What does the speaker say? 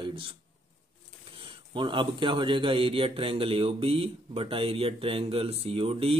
और अब क्या हो जाएगा, area triangle AOB बटा area triangle COD।